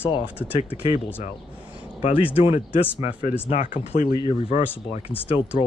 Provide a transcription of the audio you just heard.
Off to take the cables out. But at least doing it this method is not completely irreversible. I can still throw